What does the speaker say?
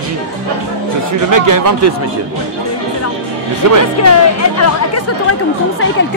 Je suis le mec qui a inventé ce métier. Mais c'est vrai. Alors, qu'est-ce que tu aurais comme conseil?